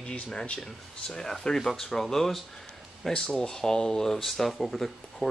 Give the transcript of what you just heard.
Luigi's Mansion. So yeah, 30 bucks for all those. Nice little haul of stuff over the course.